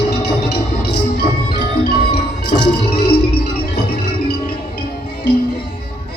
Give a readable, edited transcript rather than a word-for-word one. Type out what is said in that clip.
(no speech)